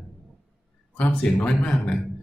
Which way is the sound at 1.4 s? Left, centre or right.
Centre.